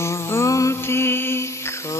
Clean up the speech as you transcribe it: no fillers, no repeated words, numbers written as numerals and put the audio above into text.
Un piccolo.